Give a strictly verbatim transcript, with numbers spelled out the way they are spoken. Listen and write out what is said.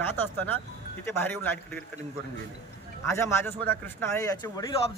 राहत असताना तिथे बाहेर येऊन लाईट कटिंग करून गेली. आज हा माझ्यासोबत हा कृष्ण आहे, याचे वडील ऑफ.